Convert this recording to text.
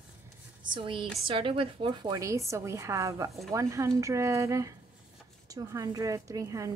So we started with 440, so we have 100, 200, 300,